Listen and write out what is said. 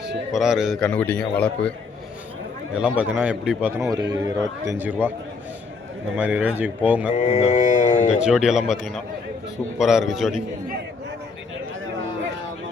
சூப்பராக இருக்குது கண்ணுக்குட்டிங்க வளர்ப்பு. இதெல்லாம் பார்த்தீங்கன்னா எப்படி பார்த்தோன்னா ஒரு 25 ரூபா இந்த மாதிரி ரேஞ்சுக்கு போகுங்க. இந்த ஜோடியெல்லாம் பார்த்தீங்கன்னா சூப்பராக இருக்குது ஜோடி.